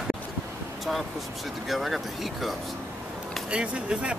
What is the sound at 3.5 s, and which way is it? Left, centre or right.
Speech, centre.